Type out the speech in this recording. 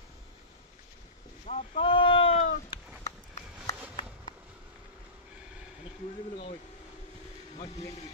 शाबाश। स्टूडेंट भी लगाओ एक। हाँ, स्टूडेंट भी।